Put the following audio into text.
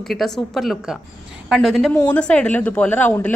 കിട്ടാ സൂപ്പർ ലുക്കാണ്. കണ്ടോ, ഇതിന്റെ മൂന്ന് സൈഡിലും ഇതുപോലെ റൗണ്ടിൽ.